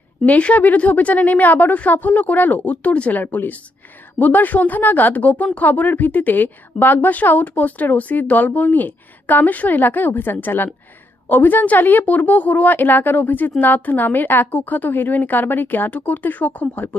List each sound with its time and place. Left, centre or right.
0.2 s speech: left